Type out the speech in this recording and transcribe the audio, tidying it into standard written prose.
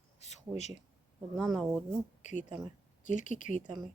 Схожі одна на одну квітами, тільки квітами.